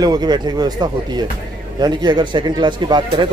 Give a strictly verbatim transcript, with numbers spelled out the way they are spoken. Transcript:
लोगों की बैठने की व्यवस्था होती है। यानी कि अगर सेकंड क्लास की बात करें तो।